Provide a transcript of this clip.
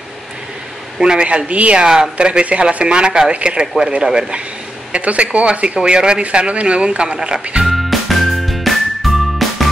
Una vez al día, 3 veces a la semana, cada vez que recuerde, la verdad. Esto secó, así que voy a organizarlo de nuevo en cámara rápida.